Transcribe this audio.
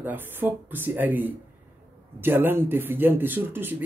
Fop si arii jalante, fijante, surtout si ɓe